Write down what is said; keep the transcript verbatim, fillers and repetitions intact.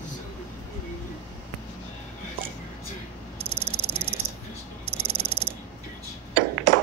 (no speech)